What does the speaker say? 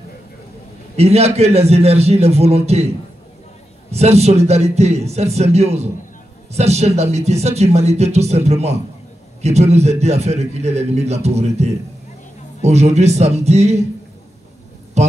Il n'y a que les énergies, les volontés, cette solidarité, cette symbiose, cette chaîne d'amitié, cette humanité tout simplement, qui peut nous aider à faire reculer les limites de la pauvreté. Aujourd'hui, samedi,